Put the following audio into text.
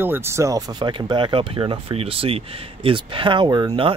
Itself, if I can back up here enough for you to see, is power not